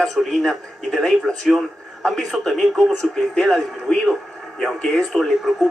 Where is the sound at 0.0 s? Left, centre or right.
Centre.